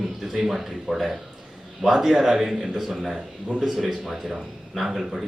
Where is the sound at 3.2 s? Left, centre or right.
Right.